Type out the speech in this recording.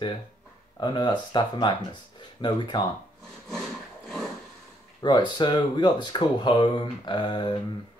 Here. Oh no, that's Staff of Magnus. No, we can't. Right, so we got this cool home.